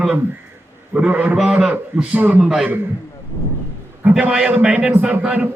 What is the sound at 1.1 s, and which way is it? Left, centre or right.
Speech, right.